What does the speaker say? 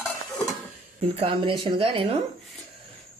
దీని కాంబినేషన్గా నేను.